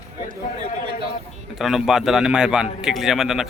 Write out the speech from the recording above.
मित्रांनो, बादल आणि मेहरबान केकलीच्या मैदानात.